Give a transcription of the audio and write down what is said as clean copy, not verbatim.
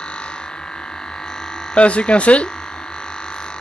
As you can see.